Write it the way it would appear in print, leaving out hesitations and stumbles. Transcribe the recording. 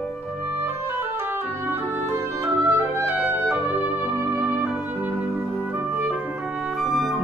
(no speech)